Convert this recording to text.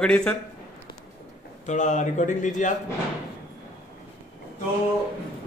पकड़िए सर, थोड़ा रिकॉर्डिंग लीजिए आप। तो।